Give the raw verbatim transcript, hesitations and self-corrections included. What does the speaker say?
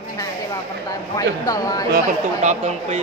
ឆាកទេបាទប៉ុន្តែវាយដល់ហើយ ពិន្ទុដប់ទៅពីរ។